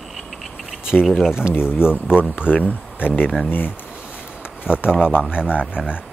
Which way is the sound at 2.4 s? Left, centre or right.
Left.